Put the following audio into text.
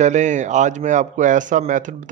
चलें आज मैं आपको ऐसा मेथड।